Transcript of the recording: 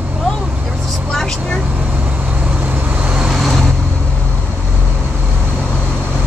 There was a splash there.